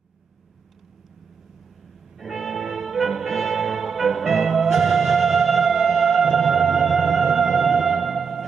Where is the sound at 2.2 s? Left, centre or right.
Centre.